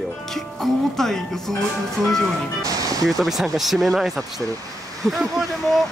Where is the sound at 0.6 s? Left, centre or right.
Centre.